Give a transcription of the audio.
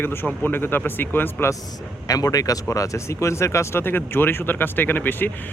কিন্তু সম্পূর্ণ কিন্তু আপনার sequence plus embroidery কাজ করা আছে। সিকোয়েন্সের কাজটা থেকে জরি সুতার কাজটা এখানে বেশি।